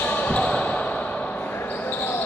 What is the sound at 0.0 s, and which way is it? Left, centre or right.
Basketball bounce, left.